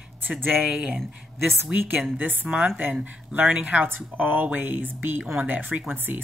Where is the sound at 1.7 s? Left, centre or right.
Right.